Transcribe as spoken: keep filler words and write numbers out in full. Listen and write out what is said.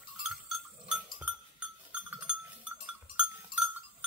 (no speech)